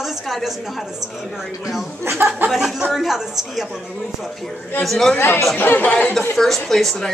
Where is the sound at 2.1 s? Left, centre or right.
Right.